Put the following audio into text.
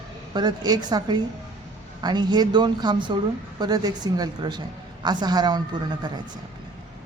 परत एक साखळी आणि हे दोन खांब सोडून परत एक सिंगल क्रोशे, असा हा राऊंड पूर्ण करायचा आहे आपल्याला.